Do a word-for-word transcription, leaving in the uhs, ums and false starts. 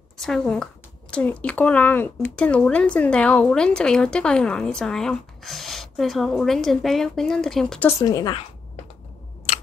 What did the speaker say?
살구인가? 아무튼 이거랑 밑에는 오렌지인데요. 오렌지가 열대과일 아니잖아요. 그래서 오렌지는 빼려고 했는데 그냥 붙였습니다.